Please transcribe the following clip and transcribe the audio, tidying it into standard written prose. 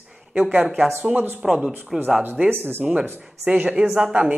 Eu quero que a soma dos produtos cruzados desses números seja exatamente